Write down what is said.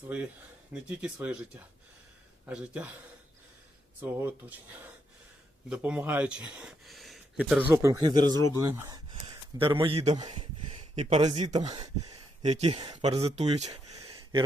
Не тільки своє життя, а життя свого оточення, допомагаючи хитрожопим, хитрозробленим дармоїдам і паразитам, які паразитують і